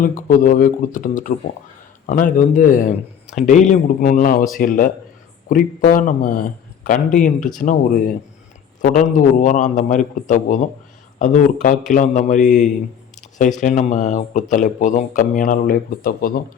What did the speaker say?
பொதுவாகவே கொடுத்துட்டு வந்துட்டுருப்போம். ஆனால் இது வந்து டெய்லியும் கொடுக்கணுன்னுலாம் அவசியம் இல்லை. குறிப்பாக நம்ம கண்டு ஈன்றுச்சுன்னா ஒரு தொடர்ந்து ஒரு வாரம் அந்த மாதிரி கொடுத்தா போதும். அது ஒரு 1/4 கிலோ அந்த மாதிரி சைஸ்லேயும் நம்ம கொடுத்தாலே போதும். கம்மியான அளவுலேயே கொடுத்தா போதும்.